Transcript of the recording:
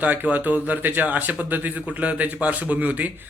किंवा तो जर त्याच्या अशा पद्धतीची कुठलं त्याची पार्श्वभूमी होती.